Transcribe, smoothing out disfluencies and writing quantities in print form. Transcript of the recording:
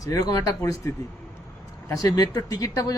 এরকম একটা পরিস্থিতি। তা সেই মেট্রোর টিকিটটা পর্যন্ত।